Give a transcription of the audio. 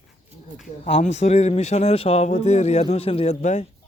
আমসুরির মিশনের সভাপতি রিয়াদ হোসেন রিয়াদ ভাই।